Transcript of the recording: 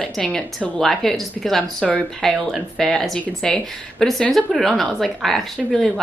Expecting it to like it just because I'm so pale and fair, as you can see, but as soon as I put it on, I was like, I actually really